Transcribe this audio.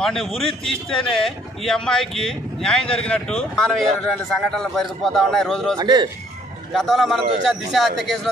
వాడిని ఉరి తీస్తేనే ఈ అమ్మాయికి న్యాయం జరిగినట్టు. మానవీయమైనటువంటి సంఘటనలు పెరిగిపోతా ఉన్నాయి రోజు రోజు. గతంలో మనం చూసాం దిశ హత్య కేసులో.